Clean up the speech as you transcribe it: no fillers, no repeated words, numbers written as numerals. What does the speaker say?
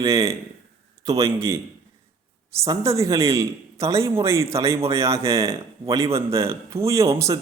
துவங்கி சந்ததிகளில் தலைமுறை தலைமுறையாக வழிவந்த தூய வம்ச.